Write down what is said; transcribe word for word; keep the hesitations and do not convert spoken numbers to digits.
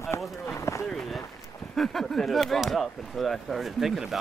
I wasn't really considering it, but then it was brought up, and so I started thinking about.